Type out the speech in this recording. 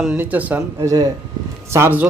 নিতে চান, এই যে চার্জ।